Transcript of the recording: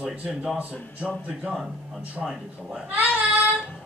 Like Tim Dawson jumped the gun on trying to collect.